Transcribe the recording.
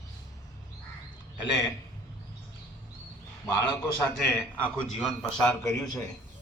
એટલે બાળકો સાથે આખું જીવન પસાર કર્યું છે.